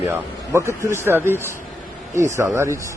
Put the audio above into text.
Ya. Bakın turistlerde hiç insanlar hiç.